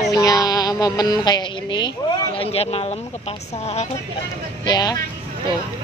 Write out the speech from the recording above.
Punya momen kayak ini, belanja malam ke pasar ya, tuh.